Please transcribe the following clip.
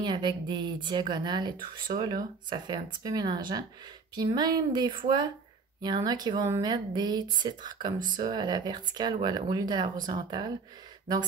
Avec des diagonales et tout ça, là, ça fait un petit peu mélangeant. Puis même des fois, il y en a qui vont mettre des titres comme ça à la verticale ou au lieu de la horizontale. Donc,